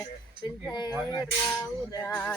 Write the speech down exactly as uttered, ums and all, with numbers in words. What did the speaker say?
เป็นแผลร้าวราน